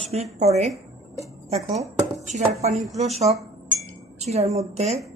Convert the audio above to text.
Minute পরে দেখো চিড়ার পানিগুলো সব চিড়ার মধ্যে।